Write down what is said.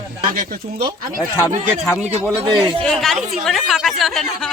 আমাকে একটা চুম দাও। ঠাম্মিকে বলে দে। এই গাড়ি জীবনে ফাঁকা যাবে না।